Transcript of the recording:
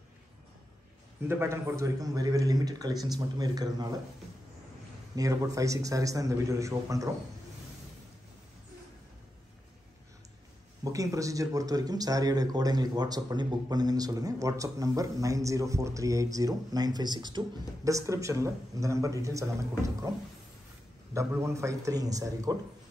இந்த பேட்டர்ன் பொறுத்த வரைக்கும் very very limited collections மட்டுமே இருக்கிறதுனால near about 5-6 sarees தான் இந்த வீடியோவில் ஷோ பண்ணுறோம். புக்கிங் ப்ரொசீஜர் பொறுத்த வரைக்கும் சாரியோட கோடை எங்களுக்கு வாட்ஸ்அப் பண்ணி புக் பண்ணுங்கன்னு சொல்லுங்கள். WhatsApp number 9043809562. டிஸ்கிரிப்ஷனில் இந்த நம்பர் டீட்டெயில்ஸ் எல்லாமே கொடுத்துருக்குறோம். 1153ங்க சாரீ கோட்.